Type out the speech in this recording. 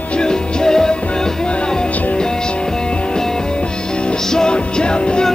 Could carry mountains. So I kept the